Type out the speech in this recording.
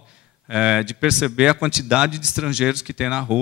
de perceber a quantidade de estrangeiros que tem na rua.